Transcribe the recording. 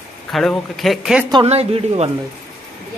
खड़े होकर खेस थोड़ा ना वीडियो बन रही।